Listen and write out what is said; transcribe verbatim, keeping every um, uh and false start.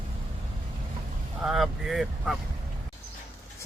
அப்படியே.